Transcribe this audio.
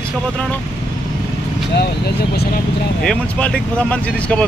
తీసుకుపోతున్నాను? ఏ మున్సిపాలిటీకి సంబంధించి తీసుకుపోతున్నావు?